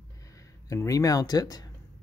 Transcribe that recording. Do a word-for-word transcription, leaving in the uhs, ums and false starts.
and remount it.